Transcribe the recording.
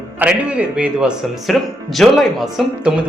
2025వ సంవత్సరం జూలై మాసం 9వ.